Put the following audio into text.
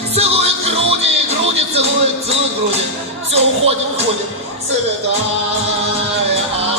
Целует груди, груди целует, целует груди. Все, уходим, уходим. Святая.